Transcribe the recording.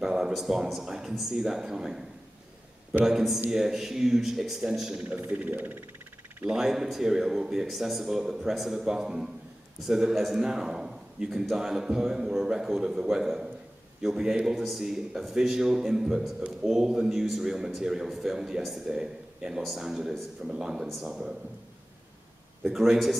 Ballard responds, I can see that coming, but I can see a huge extension of video. Live material will be accessible at the press of a button so that as now you can dial a poem or a record of the weather, you'll be able to see a visual input of all the newsreel material filmed yesterday in Los Angeles from a London suburb. The greatest